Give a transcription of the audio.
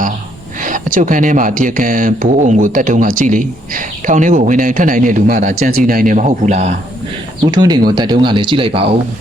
အချုပ်ခန်းထဲမှာတရားခံဘိုးအုံကိုတတ်တုံးကကြည့်လေ။ထောင်ထဲကိုဝင်နိုင်ထွက်နိုင်တဲ့လူမှသာကြံစီနိုင်တယ်မဟုတ်ဘူးလား။ဦးထွန်းတင်ကိုတတ်တုံးကလည်းကြည့်လိုက်ပါဦး။